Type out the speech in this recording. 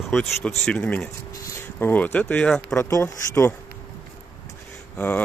Приходится что-то сильно менять. Вот, это я про то, что